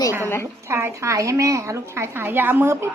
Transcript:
ลูกชายถ่ายให้แม่อ่ะลูกชายถ่ายอย่าเอามือไป